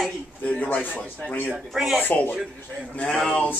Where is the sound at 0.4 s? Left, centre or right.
Left.